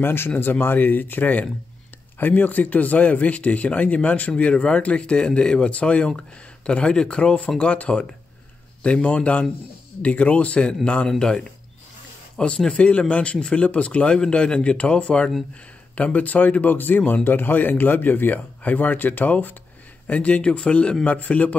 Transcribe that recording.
Menschen en Samaria jekjräajen. Hee muak sikj doa sea wichtich, un eenje Menschen wieren werkjlich en de Äwazeigung, daut hee de Krauft von Gott haud, dee maun dan de Groote nanen deed. Aus nu väle Menschen Filippus jleewen deeden un jetauft worden, dan bezeugd uk Simon, daut hee een Gleubja wia. Hee wort jetauft un jinkj uk met Filippus.